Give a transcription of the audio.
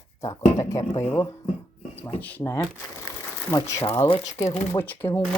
Так, отаке пиво. Смачне. Мочалочки, губочки.